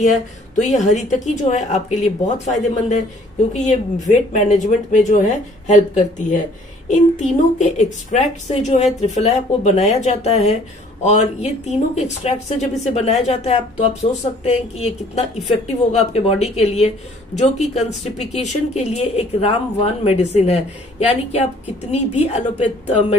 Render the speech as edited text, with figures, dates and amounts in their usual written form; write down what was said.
है। तो ये हरीतकी जो है आपके लिए बहुत फायदेमंद है, क्योंकि ये वेट मैनेजमेंट में जो है हेल्प करती है। इन तीनों के एक्सट्रैक्ट से जो है त्रिफला को बनाया जाता है और ये तीनों के एक्सट्रैक्ट से जब इसे बनाया जाता है तो आप सोच सकते हैं कि ये कितना इफेक्टिव होगा आपके बॉडी के लिए, जो कि कंस्टिपेशन के लिए एक रामबाण मेडिसिन है। यानी कि आप कितनी भी एलोपैथ।